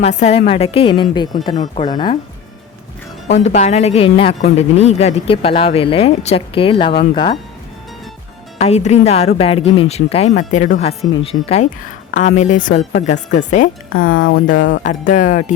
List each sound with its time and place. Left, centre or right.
0.0 s speech: left
3.4 s speech: left
8.5 s speech: left
14.2 s speech: left
14.8 s speech: left